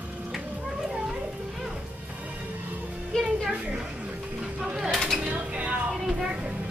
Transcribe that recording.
Where are we going? It's getting darker. Oh, good. It's getting darker.